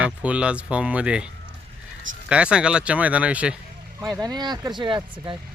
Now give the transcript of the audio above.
फुल आज फॉर्ममध्ये आहे. काय सांगाल आजच्या मैदानाविषयी? मैदानी आकर्षक आहे आजचं काय.